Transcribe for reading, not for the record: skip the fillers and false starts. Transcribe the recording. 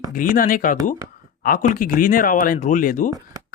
Green అనే కాదు, ఆకులకి గ్రీనే రావాలని రూల్ లేదు.